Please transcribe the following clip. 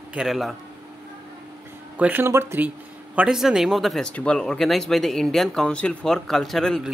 Kerala. Question number 3. What is the name of the festival organized by the Indian Council for Cultural